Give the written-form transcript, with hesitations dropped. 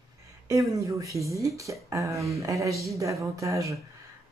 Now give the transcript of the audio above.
Et au niveau physique, elle agit davantage